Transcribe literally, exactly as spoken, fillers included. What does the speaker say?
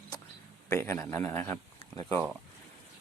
เป๊ะขนาดนั้นนะครับ แล้วก็